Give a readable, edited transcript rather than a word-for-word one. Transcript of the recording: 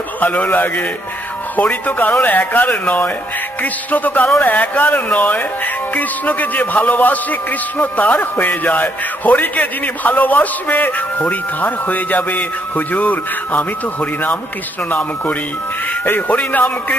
ভালো লাগে। হরি তো কারোর একার নয়, কৃষ্ণ তো কারোর একার নয়। কৃষ্ণকে যে ভালোবাসে কৃষ্ণ তার হয়ে যায়, হরিকে যিনি ভালোবাসবে হরি তার হয়ে যাবে। হুজুর, আমি তো হরিনাম কৃষ্ণ নাম করি। এই হরিনাম।